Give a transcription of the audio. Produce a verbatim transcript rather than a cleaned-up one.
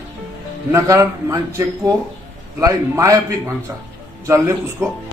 नकारात्मक मान्छेको लाई मायोपिक भन्छ, जसले उसको।